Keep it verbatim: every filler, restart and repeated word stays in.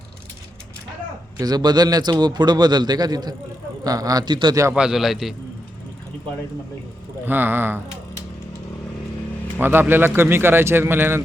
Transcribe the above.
त्याचं बदलण्याचं व- पुढं बदलतंय का तिथं? हां हां तिथं त्या बाजूला आहे ते. आणि खाली पाडायचं म्हटलं हे पुढं आहे. हां हां मग आता आपल्याला कमी करायचे आहेत म्हणल्यानंतर.